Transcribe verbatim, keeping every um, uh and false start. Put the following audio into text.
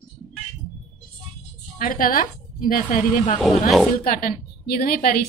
அடுத்ததாக இந்த சாரீ தான் பார்க்க போகிறோம், சில்க் காட்டன். இதுவும் இப்போ.